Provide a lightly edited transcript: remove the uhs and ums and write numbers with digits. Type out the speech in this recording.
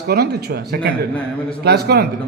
କରନ୍ତି ଛୁଆ second year class କରନ୍ତି?